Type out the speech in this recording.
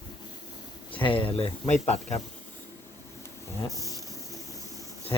แชร์เลยไม่ตัดครับ นะฮะ